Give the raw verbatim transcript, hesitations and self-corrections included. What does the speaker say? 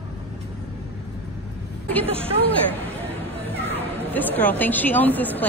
Get the stroller. This girl thinks she owns this place.